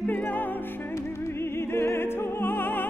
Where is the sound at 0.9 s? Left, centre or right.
Left.